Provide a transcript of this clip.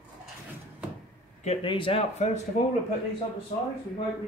Get these out first of all and put these on the sides. We won't be